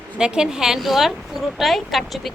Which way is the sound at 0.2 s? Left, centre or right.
Centre.